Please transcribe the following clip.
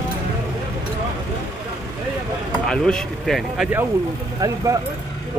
على الوش الثاني. ادي أول قلبه.